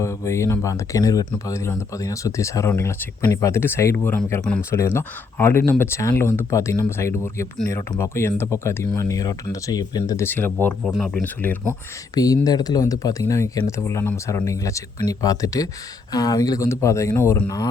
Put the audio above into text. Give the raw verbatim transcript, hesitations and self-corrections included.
போய் நம்ம அந்த கிணறு வெட்டின பகுதியில் வந்து பார்த்திங்கன்னா சுற்றி சரௌண்டிங்லாம் செக் பண்ணி பார்த்துட்டு சைடு போர் அமைக்கிறதுக்கு நம்ம சொல்லியிருந்தோம். ஆல்ரெடி நம்ம சேனலில் வந்து பார்த்திங்கன்னா நம்ம சைடு போருக்கு எப்படி நீரோட்டம் பார்க்கும், எந்த பக்கம் அதிகமாக நீரோட்டம் இருந்துச்சு, எப்படி எந்த திசையில் போர் போடணும் அப்படின்னு சொல்லியிருப்போம். இப்போ இந்த இடத்துல வந்து பார்த்திங்கன்னா அவங்க கிணத்து ஃபுல்லாக நம்ம சரௌண்டிங்கில் செக் பண்ணி பார்த்துட்டு அவங்களுக்கு வந்து பார்த்திங்கன்னா ஒரு நாலு.